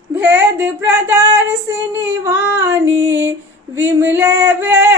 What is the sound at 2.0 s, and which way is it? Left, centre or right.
Female singing, centre.